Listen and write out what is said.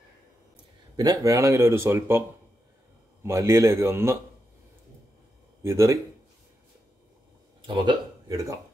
പിന്നെ വേണമെങ്കിൽ ഒരു സ്വല്പം മല്ലിയിലൊക്കെ ഒന്ന് വിതറി നമുക്ക് എടുക്കാം.